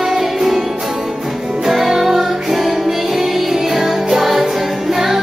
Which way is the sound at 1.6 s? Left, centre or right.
Centre.